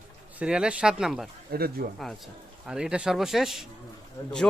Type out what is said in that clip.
সিরিয়ালের 7 নাম্বার। এটা জুয়ান। আচ্ছা, আর এটা সর্বশেষ।